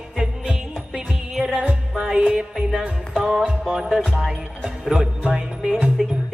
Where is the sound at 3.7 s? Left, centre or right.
Centre.